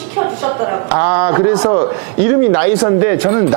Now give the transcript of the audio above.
시켜주셨더라고요. 아, 그래서 이름이 나이서인데 저는.